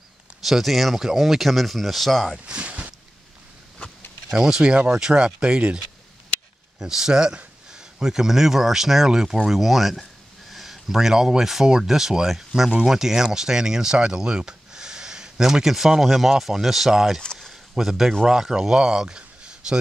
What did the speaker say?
so that the animal could only come in from this side. And once we have our trap baited and set, we can maneuver our snare loop where we want it and bring it all the way forward this way. Remember, we want the animal standing inside the loop. Then we can funnel him off on this side with a big rock or a log.